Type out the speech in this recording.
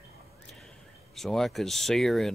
So I could see her in